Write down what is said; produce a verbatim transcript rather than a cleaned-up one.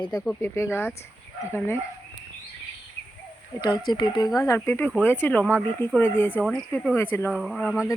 এই দেখো পেঁপে গাছ এখানে, এটা হচ্ছে পেঁপে গাছ। আর পেঁপে হয়েছিল, মা বিক্রি করে দিয়েছে, অনেক পেঁপে হয়েছিল। আর আমাদের।